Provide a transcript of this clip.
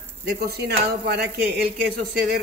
De cocinado para que el queso se derrita.